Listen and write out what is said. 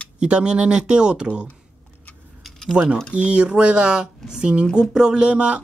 Y también en este otro. Bueno, y rueda sin ningún problema.